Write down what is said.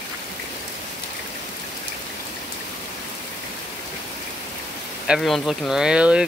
Everyone's looking really